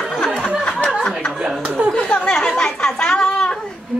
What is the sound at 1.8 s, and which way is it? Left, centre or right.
Chuckle, right.